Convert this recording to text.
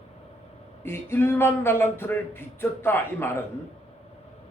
이 1만 달란트를 빚졌다 이 말은